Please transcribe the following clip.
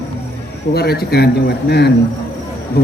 ผู้ว่าราชการจังหวัดน่าน